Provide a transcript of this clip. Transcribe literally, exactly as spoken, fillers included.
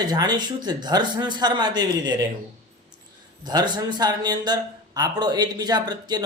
જાણીશું કે ધર સંસારમાં કેવી રીતે રહેવું. ધર સંસારની અંદર આપણો એકબીજા પ્રત્યેનો.